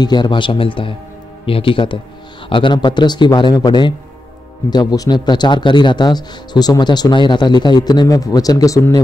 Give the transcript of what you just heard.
गैर भाषा मिलता है। ये हकीकत है। अगर हम पतरस के बारे में पढ़ें, जब उसने प्रचार कर ही रहा था, सुसमाचार सुना ही रहा था, लिखा इतने में वचन के सुनने।